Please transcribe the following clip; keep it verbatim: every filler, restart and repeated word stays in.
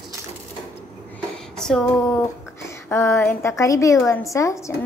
So ಎಂತ ಕರಿಬೇವನ್ನು ಸಹ.